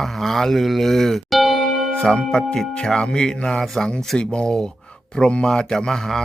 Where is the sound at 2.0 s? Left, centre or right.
Centre.